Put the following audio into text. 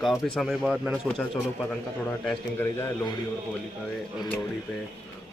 काफ़ी समय बाद मैंने सोचा चलो पतंग का थोड़ा टेस्टिंग करी जाए लोहड़ी और होली पर, और लोहड़ी पे।